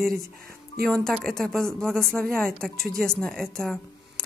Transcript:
И он так это благословляет, так чудесно это.